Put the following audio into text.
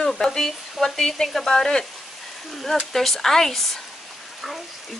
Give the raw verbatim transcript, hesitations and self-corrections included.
What do you think about it? Look, there's ice. Ice.